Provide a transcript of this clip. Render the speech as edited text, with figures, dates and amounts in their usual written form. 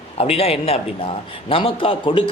அப்படின்னா என்ன அப்படின்னா, நமக்காக கொடுக்க.